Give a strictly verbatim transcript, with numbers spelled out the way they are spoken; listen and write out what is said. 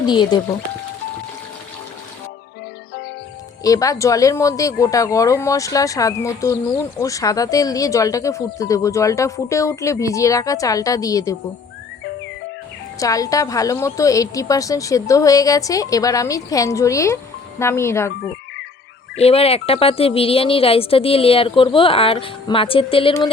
দিয়ে দেব। এবার জলের মধ্যে গোটা গরম মশলা, স্বাদ মতো নুন ও সাদা তেল দিয়ে জলটাকে ফুটতে দেবো। জলটা ফুটে উঠলে ভিজিয়ে রাখা চালটা দিয়ে দেবো। চালটা ভালো মতো এইট্টি পারসেন্ট সেদ্ধ হয়ে গেছে। এবার আমি ফ্যান ঝরিয়ে নামিয়ে রাখবো। এবার একটা পাত্রে বিরিয়ানি রাইসটা দিয়ে লেয়ার করব আর মাছের তেলের মধ্যে।